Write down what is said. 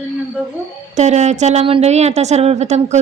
बघू. तर चला मंडळी, आता सर्वप्रथम करू.